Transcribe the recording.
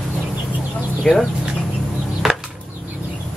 Okay na?